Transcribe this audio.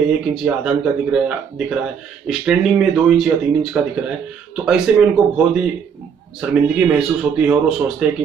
1 inch या आधा inch का दिख रहा है, स्टैंडिंग में 2 इंच या 3 इंच का दिख रहा है, तो ऐसे में उनको बहुत ही शर्मिंदगी महसूस होती है और वो सोचते हैं कि।